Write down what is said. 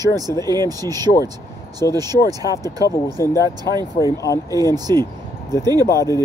Insurance to the AMC shorts. So the shorts have to cover within that time frame on AMC. The thing about it